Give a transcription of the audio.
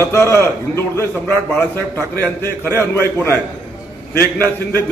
तर हिंदू हृदय सम्राट बाळासाहेब ठाकरे यांचे खरे अनुयायी कोण आहे? ते एकनाथ शिंदे.